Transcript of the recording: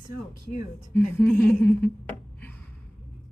So cute and big.